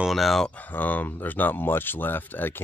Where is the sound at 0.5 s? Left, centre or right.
Left.